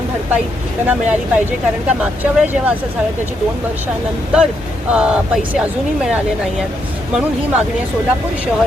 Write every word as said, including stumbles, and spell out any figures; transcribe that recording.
भरपाई त्यांना मिळाली पाहिजे, कारण का मागच्या वेळेस जेव्हा असं झालं, त्याची दोन वर्षानंतर अ, पैसे अजूनही मिळाले नाही आहेत. म्हणून ही मागणी आहे. सोलापूर शहर.